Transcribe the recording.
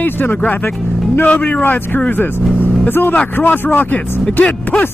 Age demographic, nobody rides cruisers. It's all about crotch rockets and get pussy.